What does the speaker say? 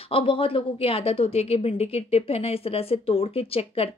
और बहुत लोगों की आदत होती है कि भिंडी की टिप है ना इस तरह से तोड़ के चेक करते।